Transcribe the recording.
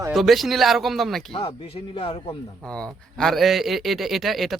তো বেশি নিলে আরো কম দাম নাকি? হ্যাঁ, বেশি নিলে আরো কম দাম। ও, আর এটা এটা এটা।